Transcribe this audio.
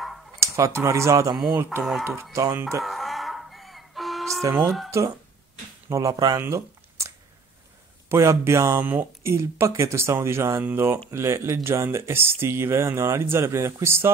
Fatti una risata molto molto urtante. Questa emote non la prendo. Poi abbiamo il pacchetto che stavamo dicendo, le leggende estive. Andiamo a analizzare prima di acquistare.